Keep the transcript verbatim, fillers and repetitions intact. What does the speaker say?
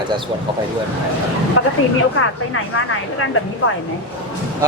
อาจจะชวนเขาไปด้วยเหมือนกันครับ ปกติมีโอกาสไปไหนมาไหนด้วยกันแบบนี้บ่อยไหม